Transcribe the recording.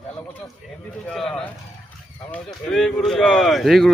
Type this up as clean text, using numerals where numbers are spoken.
Shri Guru.